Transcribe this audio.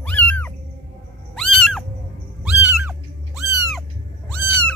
(no speech)